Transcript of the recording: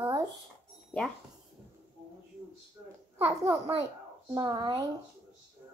Yeah. That's not mine.